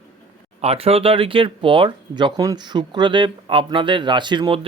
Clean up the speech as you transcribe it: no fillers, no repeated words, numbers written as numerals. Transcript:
18 তারিখের পর যখন শুক্রদেব আপনাদের রাশির মধ্যে